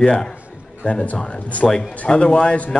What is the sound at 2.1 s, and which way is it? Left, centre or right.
Speech, left.